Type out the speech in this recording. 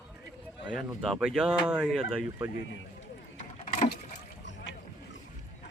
Ayan, oh, dapay jay, adayo pa dyan.